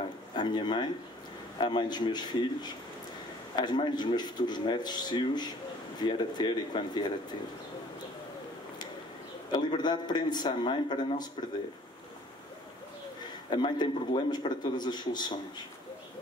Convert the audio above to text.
À minha mãe, à mãe dos meus filhos, às mães dos meus futuros netos, se os vier a ter e quando vier a ter. A liberdade prende-se à mãe para não se perder. A mãe tem problemas para todas as soluções.